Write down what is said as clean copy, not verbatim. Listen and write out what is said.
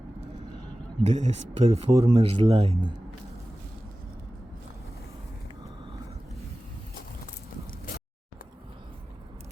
DS Performers Line.